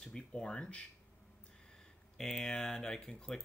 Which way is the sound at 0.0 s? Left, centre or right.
Centre.